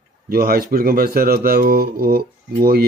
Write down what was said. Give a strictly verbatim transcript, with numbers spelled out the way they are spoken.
जो high speed compressor होता है वो वो वो ये।